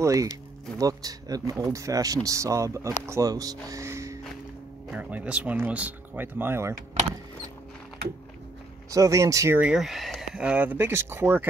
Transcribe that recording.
Really looked at an old-fashioned Saab up close. Apparently this one was quite the miler. So the interior, the biggest quirk